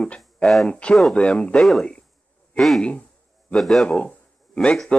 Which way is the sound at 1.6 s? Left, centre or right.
Centre.